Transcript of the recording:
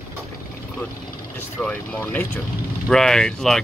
Could destroy more nature. Right, like.